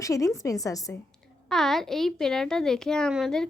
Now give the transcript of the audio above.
সেদিন স্পেন্সার্সে। আর এই পেড়াটা দেখে আমাদের।